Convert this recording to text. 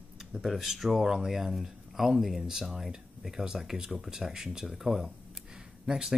The bit of straw on the end on the inside, because that gives good protection to the coil. Next thing